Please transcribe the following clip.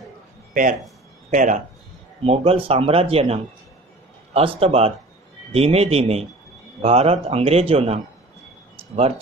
Para. Mughal સામ્રાજ્યના અસ્ત બાદ ધીમે ધીમે ભારત અંગ્રેજોના.